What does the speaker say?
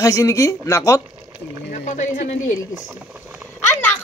খাইছে নেকি নাকত? নাকত এইখানেদি হেৰি কৰিছে।